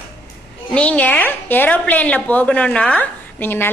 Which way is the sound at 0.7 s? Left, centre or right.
Centre.